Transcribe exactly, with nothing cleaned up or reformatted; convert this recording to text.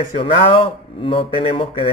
Presionado, no tenemos que